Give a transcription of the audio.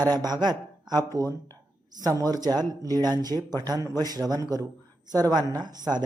भागात आपण समोरच्या लीळांचे पठण व श्रवण करू. सर्वांना सादर.